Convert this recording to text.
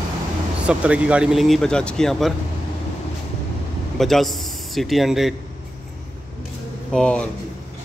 सब तरह की गाड़ी मिलेंगी बजाज की यहाँ पर। बजाज CT 100 और।